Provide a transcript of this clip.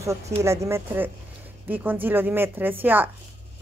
Sottile, vi consiglio di mettere sia.